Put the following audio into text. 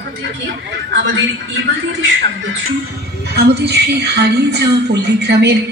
থেকে আমাদের এবারের শারদোৎসব আমাদের সেই হারিয়ে যাওয়া পল্লীগ্রামের।